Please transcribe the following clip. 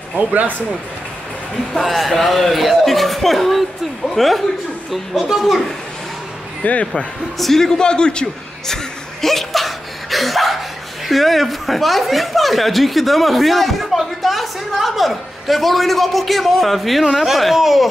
Olha o braço, mano. O que que foi? Hã? Olha o Toguro. E aí, pai? Se liga o bagulho, tio. Eita! E aí, pai? Vai vir, pai. É a Genkidama vindo. Tá indo, o bagulho tá, sei lá, mano. Tá evoluindo igual Pokémon. Tá vindo, né, pai?